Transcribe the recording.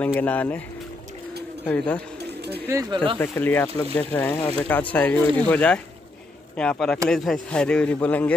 नहाने। और इधर तब तक के लिए आप लोग देख रहे हैं। और एक आध शायरी वायरी हो जाए यहाँ पर, अखिलेश भाई शायरी वायरी बोलेंगे।